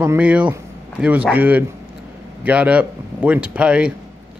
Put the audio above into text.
My meal, it was good. Got up, went to pay.